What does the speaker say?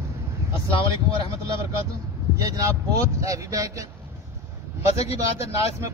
अस्सलाम वालेकुम वरहमतुल्लाहि वबरकातुहू। ये जनाब बहुत हैवी बैग है। मज़े की बात है ना इसमें।